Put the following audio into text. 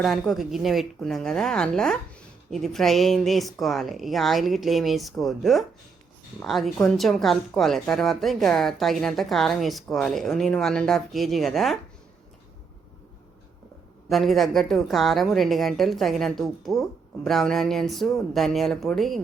ఒక గిన్నె పెట్టుకున్నాం కదా, అందులో ఇది ఫ్రై అయింది వేసుకోవాలి. ఇక ఆయిల్ గిట్ల ఏమి వేసుకోవద్దు, అది కొంచెం కలుపుకోవాలి. తర్వాత ఇంకా తగినంత కారం వేసుకోవాలి. నేను 1.5 కేజీ కదా, దానికి తగ్గట్టు కారం, 2 గంటలు, తగినంత ఉప్పు, బ్రౌన్ ఆనియన్స్, ధనియాల పొడి.